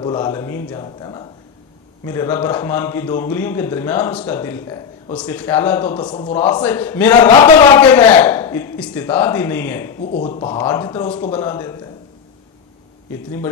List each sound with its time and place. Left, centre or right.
0.0 s a man's voice: centre
7.2 s a man's voice: centre
7.8 s a man's voice: centre